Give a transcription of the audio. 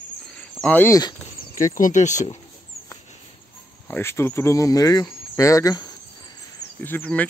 Aí, o que aconteceu? A estrutura no meio pega e simplesmente.